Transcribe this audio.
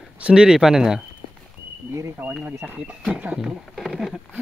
Sendiri panennya? Sendiri, kawannya lagi sakit.